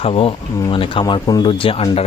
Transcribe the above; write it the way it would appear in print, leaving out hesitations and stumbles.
খাবো মানে কামারকুণ্ডুর যে আন্ডার।